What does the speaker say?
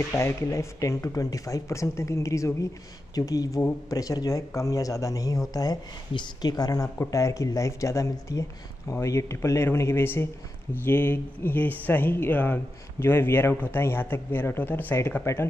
Tyre की life 10 to 25% तक increase होगी, क्योंकि वो प्रेशर जो है कम या ज़्यादा नहीं होता है, जिसके कारण आपको टायर की लाइफ ज़्यादा मिलती है। और ये ट्रिपल लेयर होने की वजह से ये हिस्सा ही जो है वियर आउट होता है, यहाँ तक वियर आउट होता है और साइड का पैटर्न।